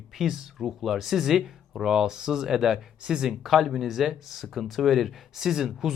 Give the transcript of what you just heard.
Pis ruhlar sizi rahatsız eder. Sizin kalbinize sıkıntı verir. Sizin